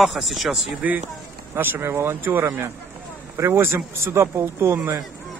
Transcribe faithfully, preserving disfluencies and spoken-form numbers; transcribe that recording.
Сейчас еды нашими волонтерами. Привозим сюда полтонны.